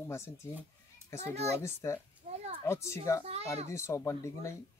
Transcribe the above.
Mahadsantihiin kasoo jawaabista codsiga aan idiin soo bandhignay.